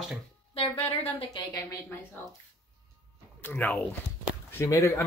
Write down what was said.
They're better than the cake I made myself. No. She made it. I